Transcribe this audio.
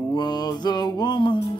Other woman.